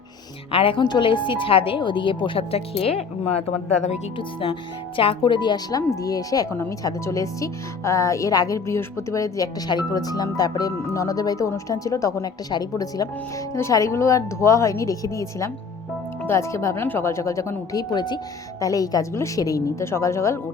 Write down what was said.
আর এখন চলে এসেছি ছাদে, ওদিকে প্রসাদটা খেয়ে তোমাদের দাদাভাইকে একটু চা করে দিয়ে আসলাম, দিয়ে এসে এখন আমি ছাদে চলে এসেছি। এর আগের বৃহস্পতিবারে যে একটা শাড়ি পরেছিলাম, তারপরে ননদের বাড়িতে অনুষ্ঠান ছিল তখন একটা শাড়ি পরেছিলাম, কিন্তু শাড়িগুলো আর ধোয়া হয়নি, রেখে দিয়েছিলাম। তো আজকে ভাবলাম সকাল সকাল যখন উঠেই পড়েছি তাহলে এই কাজগুলো সেরেই নিই। তো সকাল সকাল।